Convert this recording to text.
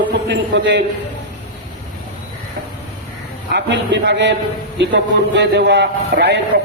Supreme কোর্টের appeal বিভাগের ইতোপূর্বে দেওয়া রায়ের।